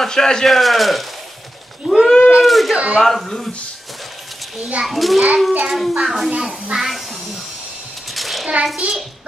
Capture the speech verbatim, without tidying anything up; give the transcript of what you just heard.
Treasure! Woo! We got a lot of loots. We got a lot of found at bottom. So nanti.